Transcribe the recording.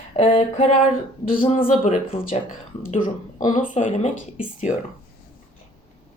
Kararınıza bırakılacak durum. Onu söylemek istiyorum.